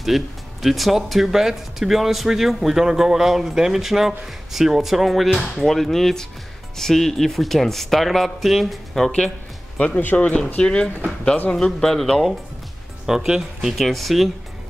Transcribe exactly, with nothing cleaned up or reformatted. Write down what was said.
It, it's not too bad, to be honest with you. We're gonna go around the damage now, see what's wrong with it, what it needs, see if we can start that thing, okay? Let me show you the interior. Doesn't look bad at all, okay? You can see.